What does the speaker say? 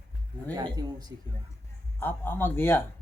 અને ત્યાંથી હું શીખ્યો. આપ આમાં ગયા.